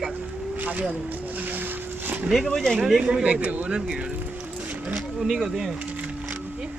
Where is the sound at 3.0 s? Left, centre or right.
Right.